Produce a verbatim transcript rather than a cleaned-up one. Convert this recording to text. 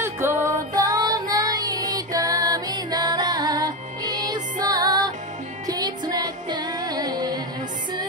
ことない痛みならいっそ引き連れて。